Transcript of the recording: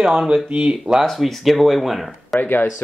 Get on with the last week's giveaway winner. Alright guys, so